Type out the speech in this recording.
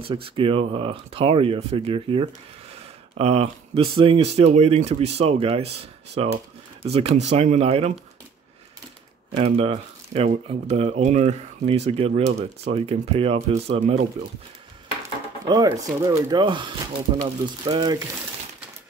6 scale Taaria figure here. This thing is still waiting to be sold, guys. So it's a consignment item, and yeah, the owner needs to get rid of it so he can pay off his metal bill. Alright, so there we go. Open up this bag.